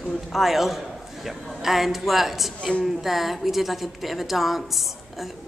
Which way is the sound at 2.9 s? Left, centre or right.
Centre.